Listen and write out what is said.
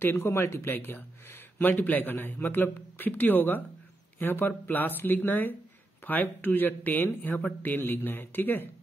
10 को मल्टीप्लाई किया, मल्टीप्लाई करना है, मतलब 50 होगा। यहाँ पर प्लस लिखना है, 5 2 या 10, यहाँ पर 10 लिखना है, ठीक है।